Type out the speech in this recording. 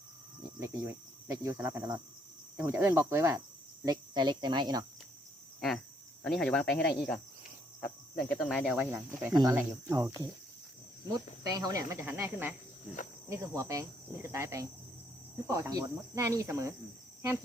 นี่เหล็กจะอยู่สลับกันตลอด แต่ผมจะเอิ้นบอกตัวว่าเหล็กใส่เหล็กใส่ไม้อีเนาะ ตอนนี้เราจะวางแปลงให้ได้อีกก่อนครับ เรื่องเก็บต้นไม้เดี๋ยวเอาไว้ทีหลัง นี่เป็นขั้นตอนแรกอยู่ โอเค มุดแปลงเฮาเนี่ยมันจะหันหน้าขึ้นมา นี่คือหัวแปลง นี่คือท้ายแปลง คือป้อขีดหน้านี่เสมอ ห้าม